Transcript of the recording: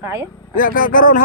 Kayo. Ya karon.